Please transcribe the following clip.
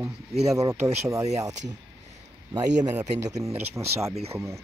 I lavoratori salariati, ma io me la prendo con i responsabili comunque.